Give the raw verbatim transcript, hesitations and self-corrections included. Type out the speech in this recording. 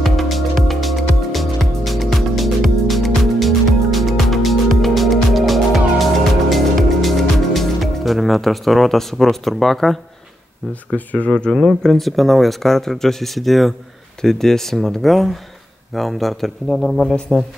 Turime atrestauruotą Supros turbaką. Viskas čia, žodžiu, nu, principe naujas kartridžas įsidėjo. Tai dėsim atgal. Gavom dar tarpinę normalesnę.